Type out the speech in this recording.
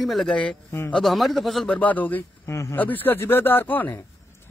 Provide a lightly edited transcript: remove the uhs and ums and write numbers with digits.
में लगाए, अब हमारी तो फसल बर्बाद हो गई। अब इसका जिम्मेदार कौन है?